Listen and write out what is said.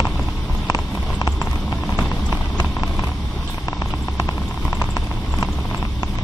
(no speech)